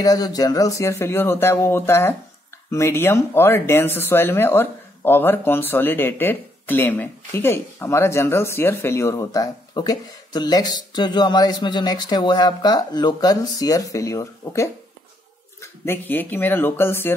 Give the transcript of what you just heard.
मेरा जो general shear failure होता है वो होता है मीडियम और डेंस सॉइल में और over consolidated clay में, ठीक है, हमारा general shear failure होता है। ओके, तो नेक्स्ट जो हमारा इसमें जो नेक्स्ट है वो है आपका local shear failure. Okay, देखिए कि मेरा लोकल शेयर